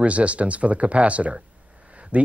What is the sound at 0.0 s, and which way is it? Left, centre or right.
Speech, right.